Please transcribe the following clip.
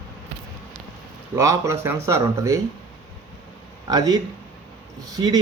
లోపల సెన్సార్ ఉంటుంది. అది CD.